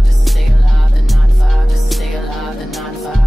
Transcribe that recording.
Just to stay alive, the 9 to 5, just to stay alive, the 9 to 5.